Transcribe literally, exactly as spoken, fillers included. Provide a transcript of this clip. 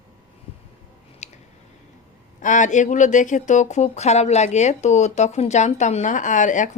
আর এগুলো দেখে তো খুব খারাপ লাগে, তো তখন জানতাম না, আর এখন।